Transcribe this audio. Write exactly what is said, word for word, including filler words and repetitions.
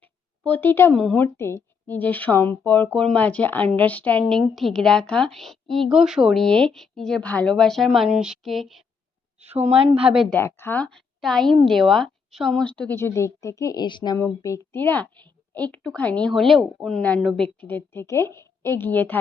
প্রতিটা মুহূর্তে নিজের সম্পর্কর মাঝে আন্ডারস্ট্যান্ডিং ঠিক রাখা, ইগো সরিয়ে নিজের ভালোবাসার মানুষকে সমানভাবে দেখা, টাইম দেওয়া, সমস্ত কিছু দিক থেকে এস নামক ব্যক্তিরা একটুখানি হলেও অন্যান্য ব্যক্তিদের থেকে এগিয়ে থাকে।